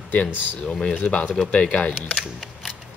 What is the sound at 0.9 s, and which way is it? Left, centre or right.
Speech, left.